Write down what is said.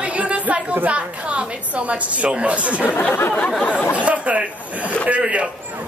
Unicycle.com. It's so much cheaper. So much cheaper. All right, here we go.